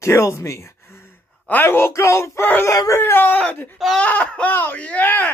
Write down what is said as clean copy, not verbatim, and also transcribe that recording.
Kills me, I will go further beyond! Oh, yeah!